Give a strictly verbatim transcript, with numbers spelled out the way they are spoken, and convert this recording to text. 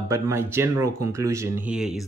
But my general conclusion here is